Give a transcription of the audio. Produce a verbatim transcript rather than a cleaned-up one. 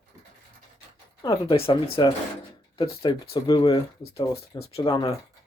A tutaj samice, te tutaj co były, zostały ostatnio sprzedane.